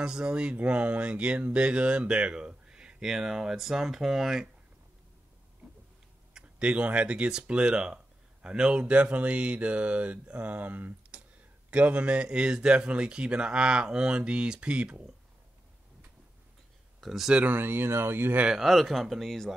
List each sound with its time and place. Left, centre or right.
0.0 s speech: centre
6.3 s speech: centre
17.0 s speech: centre
17.3 s speech: right
18.5 s speech: centre